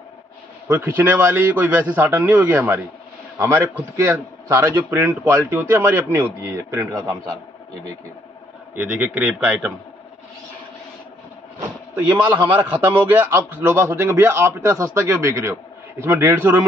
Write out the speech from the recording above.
कोई खींचने वाली कोई वैसी साटन नहीं होगी हमारी, हमारे खुद के सारा जो प्रिंट क्वालिटी होती है हमारी अपनी होती है, ये प्रिंट का काम सारा। ये देखिए, ये देखिए क्रेप का आइटम। तो ये माल हमारा खत्म हो गया। अब लोग सोचेंगे भैया आप इतना सस्ता क्यों बेच रहे हो, इसमें 150 रुपये।